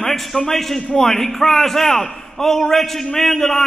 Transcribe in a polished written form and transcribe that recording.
Exclamation point. He cries out, "O wretched man that I